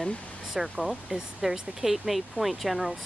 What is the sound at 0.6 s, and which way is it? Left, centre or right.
Speech, centre.